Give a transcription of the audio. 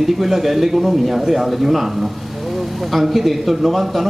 Di quella che è l'economia reale di un anno, anche detto il 99.